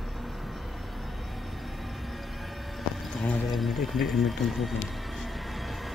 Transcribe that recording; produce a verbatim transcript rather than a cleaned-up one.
एक मिनट, एक मिनट, एक मिनट।